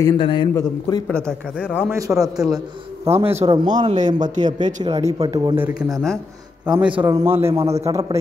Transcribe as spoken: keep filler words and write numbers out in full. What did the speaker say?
வருகின்றன என்பதும் குறிப்பிடத்தக்கது. ராமேஸ்வரத்தில் ராமேஸ்வரம் விமான நிலையம் பற்றிய பேச்சுக்கள் அடிபட்டு கொண்டிருக்கின்றன. ராமேஸ்வரம் விமான நிலையமானது கடற்படை.